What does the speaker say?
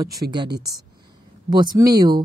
Triggered it. But me, oh,